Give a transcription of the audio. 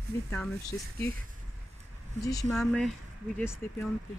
Witamy wszystkich. Dziś mamy 25.